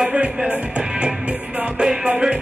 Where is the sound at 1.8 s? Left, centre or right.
Right.